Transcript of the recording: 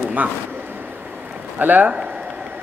Ma. Ala.